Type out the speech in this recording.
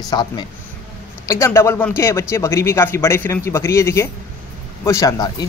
साथ में एकदम डबल बोन के है बच्चे। बकरी भी काफ़ी बड़े फ्रेम की बकरी है, देखिए बहुत शानदार।